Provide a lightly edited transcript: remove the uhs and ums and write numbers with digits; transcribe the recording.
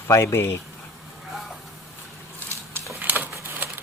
ไฟเบรก